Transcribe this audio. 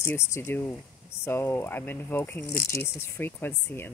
used to do. So I'm invoking the Jesus frequency in